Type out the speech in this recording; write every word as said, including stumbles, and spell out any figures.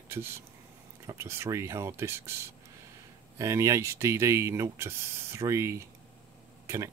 Connectors for up to three hard disks, and the H D D zero to three connector.